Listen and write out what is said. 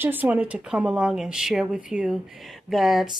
Just wanted to come along and share with you that